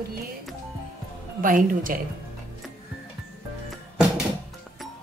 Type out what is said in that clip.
और ये बाइंड हो जाएगा।